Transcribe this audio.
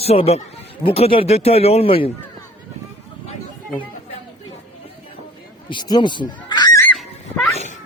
Bak bu kadar detaylı olmayın. İstiyor musun?